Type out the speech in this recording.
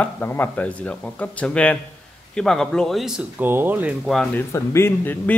Đang có mặt tại didongcaocap.vn. Khi bạn gặp lỗi sự cố liên quan đến phần pin,